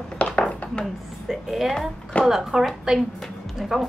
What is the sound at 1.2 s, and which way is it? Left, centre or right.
A woman's voice, centre.